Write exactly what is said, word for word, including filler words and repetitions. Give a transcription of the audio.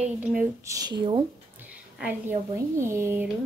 Do meu tio. Ali é o banheiro.